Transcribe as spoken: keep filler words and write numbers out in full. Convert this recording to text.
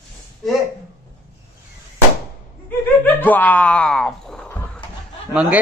ए. बाप, मंगेश.